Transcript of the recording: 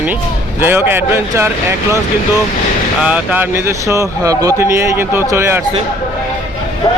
যাই হোক, অ্যাডভেঞ্চার এক লঞ্চ কিন্তু তার নিজস্ব গতি নিয়েই কিন্তু চলে আসছে।